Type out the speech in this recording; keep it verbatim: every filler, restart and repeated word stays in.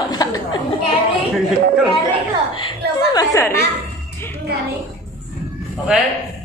Keri, keri lho. Mas Ari. Keri. Oke.